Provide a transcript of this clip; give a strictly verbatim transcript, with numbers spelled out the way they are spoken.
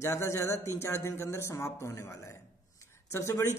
ज़्यादा से ज़्यादा तीन चार दिन के अंदर समाप्त होने वाला है। सबसे बड़ी।